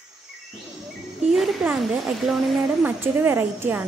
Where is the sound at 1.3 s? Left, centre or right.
Centre.